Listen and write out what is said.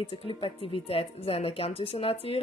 Clubactiviteit zijn de Cantus Natuur.